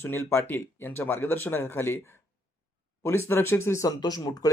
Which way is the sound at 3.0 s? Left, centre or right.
Left.